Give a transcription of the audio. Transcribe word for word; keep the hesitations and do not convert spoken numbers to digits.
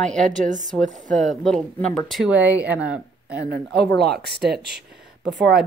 My edges with the little number two A and a and an overlock stitch before I